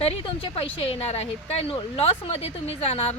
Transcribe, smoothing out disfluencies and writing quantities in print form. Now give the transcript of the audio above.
तरी तुमचे पैसे येणार आहेत. काय नो लॉसमध्ये तुम्ही जाणार.